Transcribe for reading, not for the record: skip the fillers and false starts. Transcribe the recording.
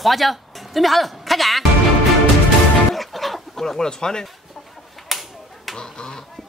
花椒，准备好了，开干！我来穿的。